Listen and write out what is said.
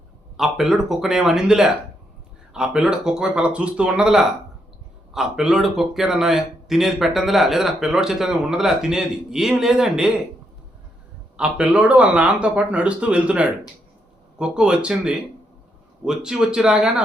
ఆ పిల్లడు కుక్కనేమనిందిలే, ఆ పిల్లడు కుక్క వైపు అలా చూస్తూ ఉన్నదిలా, ఆ పిల్లోడు కుక్క ఏదన్నా తినేది పెట్టందిలా, లేదా ఆ పిల్లోడి చేతిలో ఉన్నదిలా తినేది, ఏం లేదండి. ఆ పిల్లోడు వాళ్ళ నాన్నతో పాటు నడుస్తూ వెళ్తున్నాడు. కుక్క వచ్చింది, వచ్చి వచ్చి రాగానే.